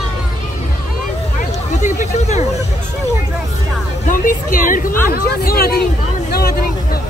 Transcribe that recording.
Go take a picture with her. Look at you all dressed up. Don't be scared. Come on. Go, Anthony. Go, Anthony. Go.